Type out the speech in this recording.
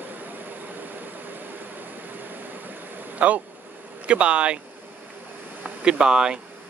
Oh, goodbye. Goodbye.